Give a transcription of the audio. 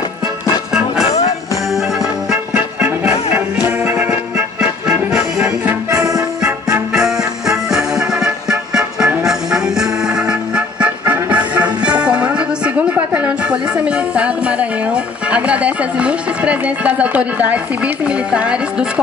O comando do 2º Batalhão de Polícia Militar do Maranhão agradece as ilustres presenças das autoridades civis e militares, dos